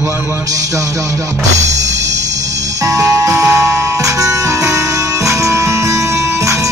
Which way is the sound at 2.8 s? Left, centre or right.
Right.